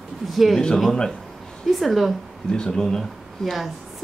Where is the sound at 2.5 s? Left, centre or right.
Centre.